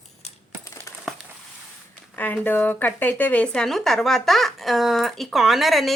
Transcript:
And cut అయితే వేసాను. తర్వాత ఈ కార్నర్ అనేది.